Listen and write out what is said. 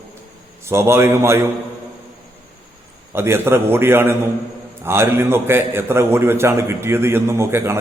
സ്വാഭാവികമായും അത് എത്ര കോടിയാണെന്നും ആരിൽ നിന്നൊക്കെ എത്ര കോടി വെച്ചാണ് കിട്ടിയത് എന്നുമൊക്കെ.